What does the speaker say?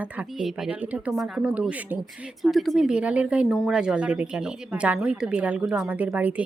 থাকতেই পারে, এটা তোমার কোনো দোষ নেই। কিন্তু তুমি বেড়ালের গায়ে নোংরা জল দেবে কেন? জানোই তো বেড়ালগুলো আমাদের বাড়িতে।